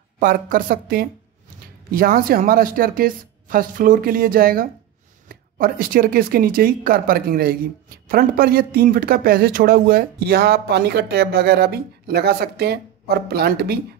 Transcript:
Park कर सकते हैं। यहाँ से हमारा staircase first floor के लिए जाएगा और स्टेयरकेस के नीचे ही कार पार्किंग रहेगी। फ्रंट पर यह 3 फीट का पैसेज छोड़ा हुआ है। यहाँ आप पानी का टैप वगैरह भी लगा सकते हैं और प्लांट भी।